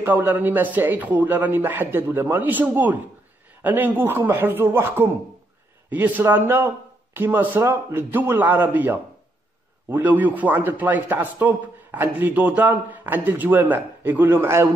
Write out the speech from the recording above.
ولا راني مع سعيد خو ولا راني مع حداد ولا مانيش نقول. أنا نقول لكم احرزوا رواحكم، يصرالنا كيما صرا للدول العربية، ولاو يوقفوا عند ال plaques تاع stop، عند les dos d'âne، عند الجوامع، يقول لهم عاونوا.